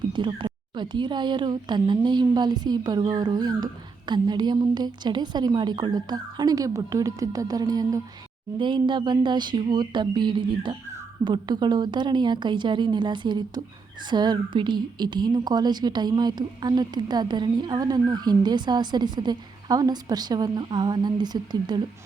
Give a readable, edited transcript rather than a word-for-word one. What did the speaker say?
ಬಿದ್ದಿರೋ ಪತಿರಾಯರು ತನ್ನನ್ನೇ ಹಿಂಬಾಲಿಸಿ ಬರುವರೋ ಎಂದು. ಕನ್ನಡಿಯ ಮುಂದೆ ಜಡೆ ಸರಿ ಮಾಡಿಕೊಳ್ಳುತ್ತಾ ಹಣೆಗೆ ಬೊಟ್ಟು ಇಡುತ್ತಿದ್ದ ಧರಣಿಯನ್ನು ಹಿಂದೆಯಿಂದ ಬಂದ ಶಿವು ತಬ್ಬಿ ಹಿಡಿದಿದ್ದ. ಬೊಟ್ಟುಗಳು ಧರಣಿಯ ಕೈಜಾರಿ ನೆಲ ಸೇರಿತ್ತು. ಸರ್ ಬಿಡಿ, ಇದೇನು ಕಾಲೇಜ್ಗೆ ಟೈಮಾಯ್ತು ಅನ್ನುತ್ತಿದ್ದ ಧರಣಿ ಅವನನ್ನು ಹಿಂದೆ ಸಹ ಸರಿಸದೆ ಅವನ ಸ್ಪರ್ಶವನ್ನು ಆನಂದಿಸುತ್ತಿದ್ದಳು.